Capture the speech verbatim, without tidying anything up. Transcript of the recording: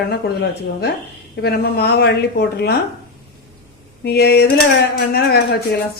வேணால் கூடுதலாக வச்சுக்கோங்க. இப்போ நம்ம மாவை அள்ளி போட்டுடலாம். நீங்கள் எதில் வேணாலும் வேக வச்சுக்கலாம்.